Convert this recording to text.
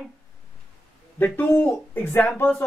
The two examples.